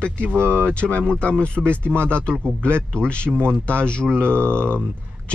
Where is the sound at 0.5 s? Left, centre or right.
Left.